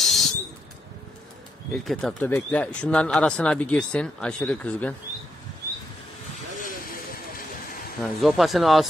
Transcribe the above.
İlk etapta bekle. Şunların arasına bir girsin. Aşırı kızgın. Ha, zopasını alsın.